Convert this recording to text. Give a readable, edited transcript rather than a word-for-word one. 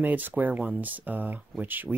Made square ones, which we